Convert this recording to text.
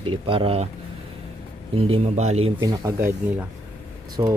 Para hindi mabali yung pinaka-guide nila. So